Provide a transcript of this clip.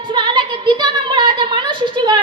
সূরা আলাকের দ্বিতীয় নম্বর আয়াতে মানুষ সৃষ্টি করার।